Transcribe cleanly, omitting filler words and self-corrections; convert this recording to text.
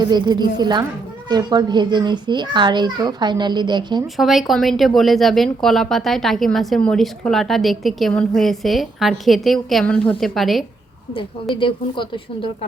বেঁধে দিছিলাম, এরপর ভেজে নিছি। আর এই তো ফাইনালি দেখেন, সবাই কমেন্টে বলে যাবেন কলা পাতায় টাকি মাছের মরিচ খোলাটা দেখতে কেমন হয়েছে আর খেতেও কেমন হতে পারে। দেখুন কত সুন্দর।